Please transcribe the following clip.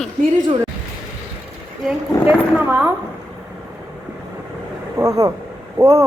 మీరు చూడు, ఏం కుట్టేస్తున్నావా? ఓహో ఓహో.